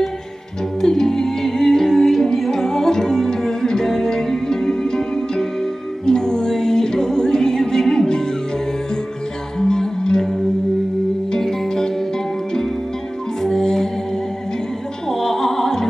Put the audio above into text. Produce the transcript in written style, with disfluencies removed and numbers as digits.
Thì nhớ từ đây người ơi vĩnh biệt là nơi sẽ hoa.